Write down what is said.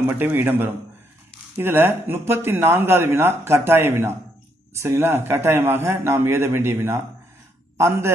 மட்டுமே இடம்பெறும். இதில் 34வது வினா கட்டாய வினா. சரிங்களா? கட்டாயமாக நாம் எழுத வேண்டிய வினா. அந்த